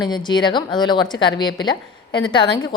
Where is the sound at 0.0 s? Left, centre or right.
Centre.